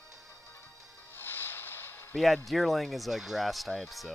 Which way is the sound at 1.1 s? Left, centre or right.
Left.